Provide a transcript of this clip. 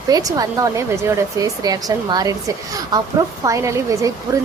பேச்சு வந்தோடனே விஜயோட ஃபேஸ் ரியாக்ஷன் மாறிடுச்சு. அப்புறம் ஃபைனலி விஜய் புரிஞ்சு.